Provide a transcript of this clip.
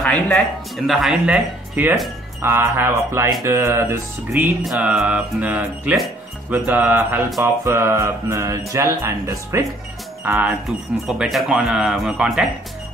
Hind leg, in the hind leg here I have applied this green clip with the help of gel and spirit for better contact.